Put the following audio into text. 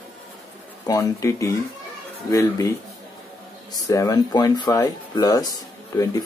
Quantity will be 7.5 plus 25.